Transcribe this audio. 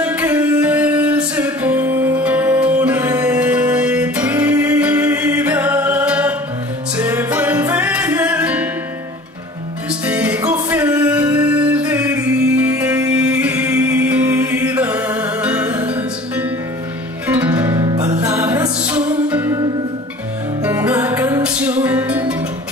Aquel se pone tibia, se vuelve el testigo fiel de heridas. Palabras son una canción.